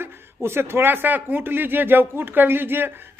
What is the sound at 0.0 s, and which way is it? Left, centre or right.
Speech, right.